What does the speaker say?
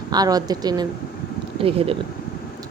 আর অর্ধেক টেনে রেখে দেবে।